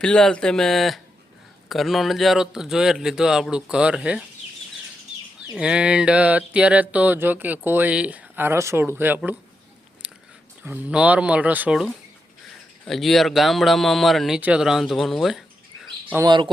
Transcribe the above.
ફિલહાલ તમે ઘરનો નજારો તો જોઈ જ લીધો, આપણું ઘર છે. એન્ડ અત્યારે તો જો કે કોઈ આ રસોડું છે આપણું, નોર્મલ રસોડું. હજુ યાર ગામડામાં અમારે નીચે જ રાંધવાનું હોય અમારું.